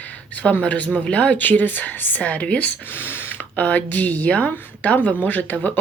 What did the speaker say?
З вами розмовляю через сервіс Дія. Там ви можете.